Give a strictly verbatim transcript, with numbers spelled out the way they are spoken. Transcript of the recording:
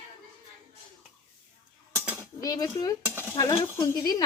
দিয়ে একটু ভালোভাবে খুন্তি দিয়ে।